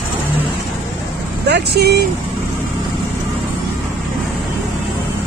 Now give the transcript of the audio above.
Dakshi.